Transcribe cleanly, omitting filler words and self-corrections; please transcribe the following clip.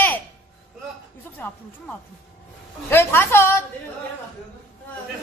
유섭생 앞으로, 좀만 앞으로. 15.